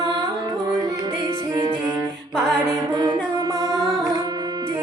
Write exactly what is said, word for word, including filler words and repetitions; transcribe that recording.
ভুলতে সে যে পারবো না মা। যে।